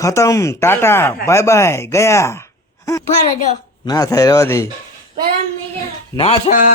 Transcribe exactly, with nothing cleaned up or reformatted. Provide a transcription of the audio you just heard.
ખતમ, Tata, bye bye, ગયા. ભરો જો. ના થાય, રવા દે. પેલા. ના થાય.